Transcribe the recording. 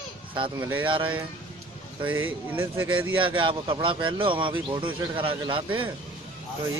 साथ में ले जा रहे हैं। तो ये इन्हें से कह दिया कि आप कपड़ा पहन लो, हम अभी फोटो शूट करा के लाते हैं। तो ये।